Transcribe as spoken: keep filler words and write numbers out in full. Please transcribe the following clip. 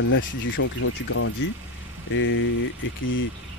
L'institution qui sont grandi et, et qui.